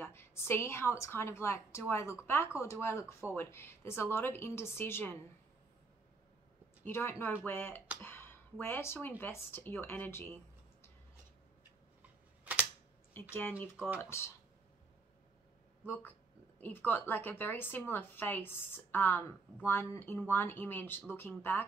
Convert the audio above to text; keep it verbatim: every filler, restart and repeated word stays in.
See how it's kind of like, do I look back or do I look forward? There's a lot of indecision. You don't know where, where to invest your energy. Again, you've got, look, you've got like a very similar face, um, one in one image looking back.